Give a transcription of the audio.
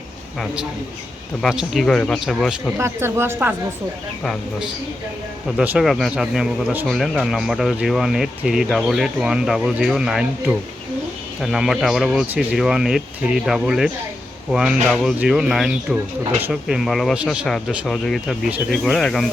আচ্ছা, তো বাচ্চা কি করে? বাচ্চার বয়স কত? বাচ্চার বয়স 5 বছর। 5 বছর। তো দর্শক, আপনার চাঁদনি আপুর কথা শুনলেন। তার নাম্বারটা হলো 01838810092। তার নাম্বারটা আবারও বলছি, 01838810092। তো দর্শক, প্রেম, ভালোবাসা, সাহায্য, সহযোগিতা, বিয়ে শাদী করা একান্ত।